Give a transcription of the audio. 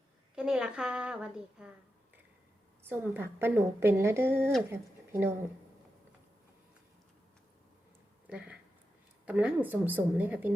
แค่นี้ละค่ะสวัสดีค่ะ ส้มผักป้าหนูเป็นแล้วเด้อค่ะพี่น้อง นะคะ กำลังสมๆเลยค่ะพี่